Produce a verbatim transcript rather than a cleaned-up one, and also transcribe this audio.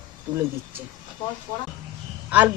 তুলে দিচ্ছে। আর।